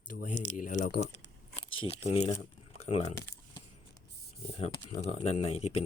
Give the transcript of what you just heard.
ดูว่าแห้งดีแล้วเราก็ ฉีกตรงนี้นะครับ ข้างหลัง นี่ครับ แล้วก็ด้านในที่เป็น